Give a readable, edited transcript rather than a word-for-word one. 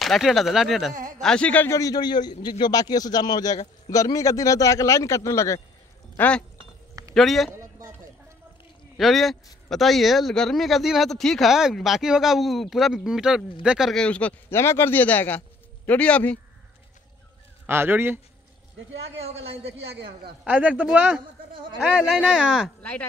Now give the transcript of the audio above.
लाठी हटा दो, लाठी हटा दो। ऐसी कर, जोड़िए जोड़िए जोड़िए, जो बाकी है सो जमा हो जाएगा। गर्मी का दिन है तो आके लाइन काटने लगे हैं। जोड़िए जोड़िए, बताइए गर्मी का दिन है तो ठीक है, बाकी होगा वो पूरा मीटर दे करके उसको जमा कर दिया जाएगा। जोड़िए अभी, हाँ जोड़िए। देखिए आगे होगा लाइन, देखिए आगे होगा। अरे देख तो बुआ, ए लाइन है यहाँ। लाइट।